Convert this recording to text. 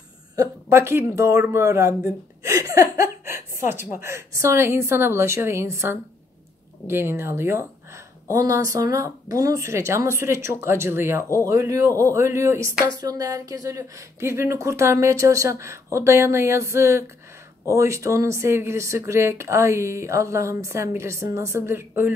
Bakayım doğru mu öğrendin? Saçma. Sonra insana bulaşıyor ve insan genini alıyor. Ondan sonra bunun süreci, ama süreç çok acılı ya. O ölüyor, o ölüyor. İstasyonda herkes ölüyor. Birbirini kurtarmaya çalışan o Diana yazık. O işte onun sevgilisi Greg. Ay Allah'ım sen bilirsin nasıl bir ölüm.